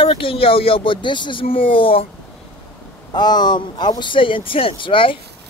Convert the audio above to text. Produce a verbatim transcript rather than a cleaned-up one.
American yo-yo, but this is more, um, I would say intense, right?